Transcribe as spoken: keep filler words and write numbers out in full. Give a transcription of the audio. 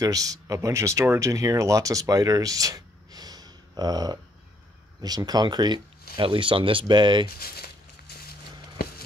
There's a bunch of storage in here, lots of spiders. Uh, there's some concrete, at least on this bay.